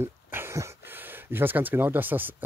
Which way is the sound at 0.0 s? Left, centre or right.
Right.